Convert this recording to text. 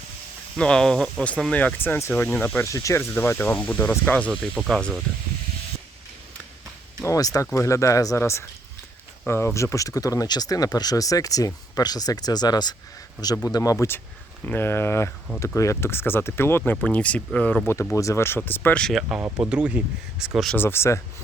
Ну а основний акцент сьогодні на першій черзі, давайте вам буду розказувати і показувати. Ну, ось так виглядає зараз вже поштукатурна частина першої секції. Перша секція зараз вже буде, мабуть, отакою, як так сказати, пілотною. По ній всі роботи будуть завершуватись перші, а по другій, скорше за все,